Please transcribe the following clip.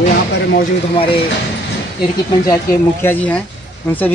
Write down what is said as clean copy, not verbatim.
यहाँ पर मौजूद हमारे इरकी पंचायत के मुखिया जी हैं, उनसे भी।